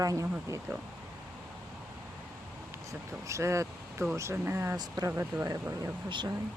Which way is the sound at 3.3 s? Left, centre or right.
Right.